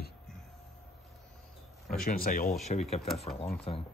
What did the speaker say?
I shouldn't say old. Chevy kept that for a long time.